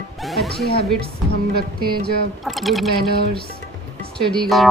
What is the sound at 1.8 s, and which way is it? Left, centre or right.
Speech, right.